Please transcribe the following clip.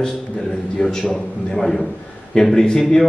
Del 28 de mayo, que en principio.